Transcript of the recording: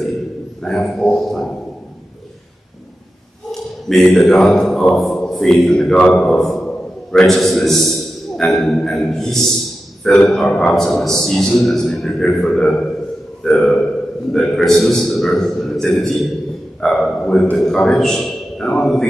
And I have all the time. May the God of faith and the God of righteousness and peace fill our hearts in this season as we prepare for the Christmas, the birth, the Nativity, with the courage. And one of the things